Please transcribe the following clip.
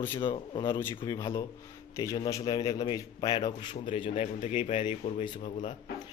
ছিল, ওনার রুচি খুবই ভালো। তো এই জন্য আসলে আমি দেখলাম এই পায়াটাও খুব সুন্দর, এই জন্য এখন থেকে এই পায়া দিয়ে করবো এই সোফাগুলা।